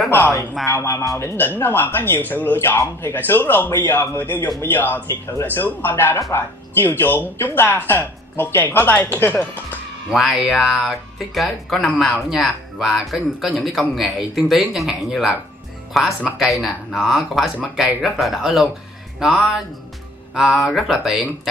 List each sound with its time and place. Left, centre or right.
0.1 s speech: left
0.7 s speech: left
10.0 s speech: centre